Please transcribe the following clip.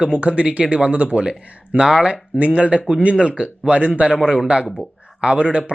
മുഖം തിരിക്കേണ്ടി വന്നതുപോലെ നാളെ നിങ്ങളുടെ കുഞ്ഞുങ്ങൾക്ക് വരും തലമുറ ഉണ്ടാകുമ്പോൾ അവരുടെ